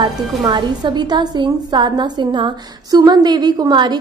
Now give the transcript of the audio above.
Aarti Kumari, Sabita Singh, Sadhana Sinha, Suman Devi Kumari.